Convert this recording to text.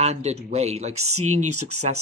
Way, like seeing you successful.